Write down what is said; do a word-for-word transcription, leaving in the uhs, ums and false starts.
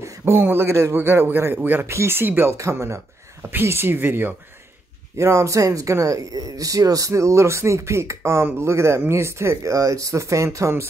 Boom! Look at this. We got a, we got a, we got a P C build coming up. A P C video. You know what I'm saying? It's gonna see a little sneak peek. Um, look at that Mustek. Uh, it's the Phantom.